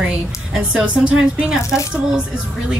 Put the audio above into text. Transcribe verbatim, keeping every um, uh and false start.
And so sometimes being at festivals is really